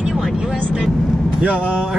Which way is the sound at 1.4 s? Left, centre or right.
Right.